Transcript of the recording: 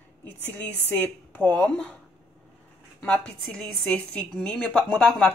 Itilize pòm. M ap itilize fig mi. Mwen pa kwè m ap.